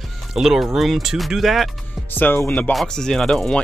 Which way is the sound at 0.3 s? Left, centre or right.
Centre.